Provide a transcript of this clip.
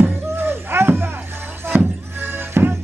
Empat.